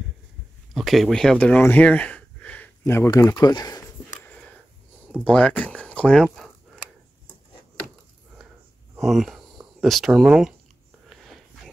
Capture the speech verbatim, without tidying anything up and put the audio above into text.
Okay, we have that on here. Now we're gonna put the black clamp on this terminal.